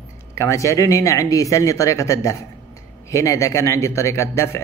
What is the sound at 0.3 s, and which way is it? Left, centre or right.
Speech, centre.